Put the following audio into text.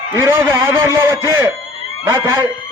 ఈ రోజు ఆదోనిలో వచ్చి మా